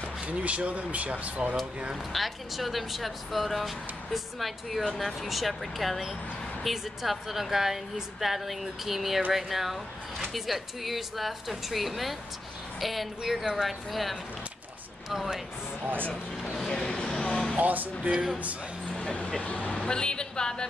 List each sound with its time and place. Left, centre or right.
0.2 s speech: right
2.1 s speech: centre
16.0 s speech: left
16.6 s vehicle: centre
17.6 s speech: right
19.4 s speech: left